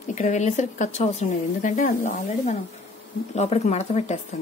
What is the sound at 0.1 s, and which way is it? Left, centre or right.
Speech, left.